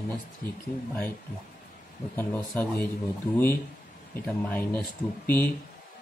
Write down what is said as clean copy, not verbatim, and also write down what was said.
Minus 3q by 2। ବର୍ତ୍ତମାନ ଲସାଗୁ ହେଇଯିବ 2, ଏଇଟା -2p।